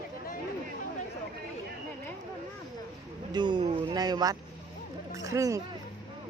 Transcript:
อยู่ในวัด ครึ่ง